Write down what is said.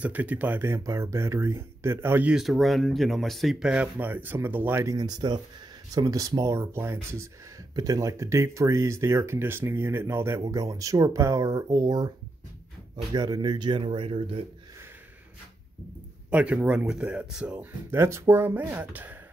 It's a 55 amp hour battery that I'll use to run, you know, my CPAP, some of the lighting and stuff, some of the smaller appliances. But then like the deep freeze, the air conditioning unit and all that will go on shore power, or I've got a new generator that I can run with that. So that's where I'm at.